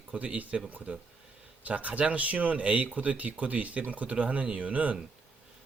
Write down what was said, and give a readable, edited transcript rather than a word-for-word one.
코드, E7 코드. 자, 가장 쉬운 A 코드, D 코드, E7 코드로 하는 이유는